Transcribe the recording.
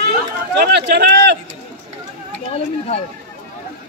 चलो चलो।